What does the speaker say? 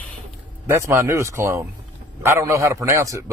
That's my newest cologne. I don't know how to pronounce it, but.